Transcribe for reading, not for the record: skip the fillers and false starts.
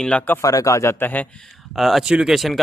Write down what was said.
लाख का फ़र्क आ जाता है अच्छी लोकेशन का।